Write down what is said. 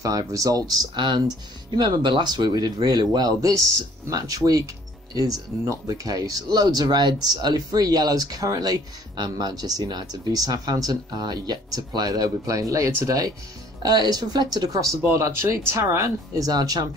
Results, and you may remember last week we did really well. This match week is not the case. Loads of reds, only 3 yellows currently, and Manchester United v Southampton are yet to play. They'll be playing later today. It's reflected across the board actually. Taran is our champion.